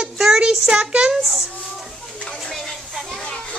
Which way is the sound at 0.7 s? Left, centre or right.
Right.